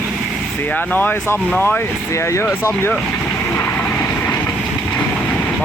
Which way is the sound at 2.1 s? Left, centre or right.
Left.